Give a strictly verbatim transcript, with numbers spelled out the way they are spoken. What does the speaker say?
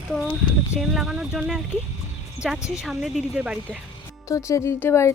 তো চেন লাগানোর জন্য আর কি যাচ্ছি সামনে দিদিদের বাড়িতে। তো যে দিদিদের বাড়িতে।